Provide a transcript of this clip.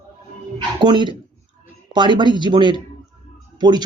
কোনির পারিবারিক জীবনের পরিচয়।